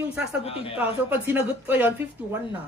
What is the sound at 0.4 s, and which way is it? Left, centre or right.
Speech, centre.